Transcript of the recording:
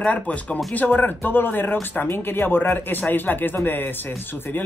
Pues como quiso borrar todo lo de Rocks, también quería borrar esa isla que es donde se sucedió.